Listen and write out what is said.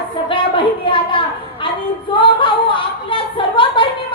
सगळ्या बहिणी आल्या आणि जो भाऊ आपल्या सर्व बहिणी.